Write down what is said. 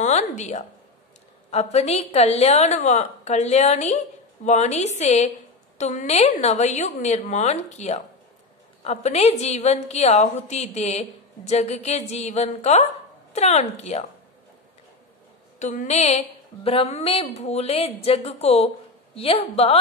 दिया। अपनी कल्याणी वाणी से तुमने नवयुग निर्माण किया। अपने जीवन की आहुति दे जग के जीवन का त्राण किया। तुमने भ्रम में भूले जग को यह बात।